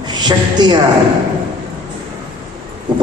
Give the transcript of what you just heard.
ಶಕ್ತಿಯ.